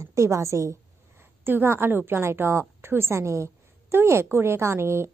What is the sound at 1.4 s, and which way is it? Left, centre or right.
A woman's voice, right.